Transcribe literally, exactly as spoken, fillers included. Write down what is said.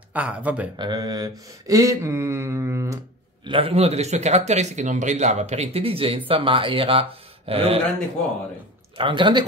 Ah, vabbè. Eh, e mh, la- una delle sue caratteristiche non brillava per intelligenza, ma era... eh, Aveva un grande cuore. Ha un grande.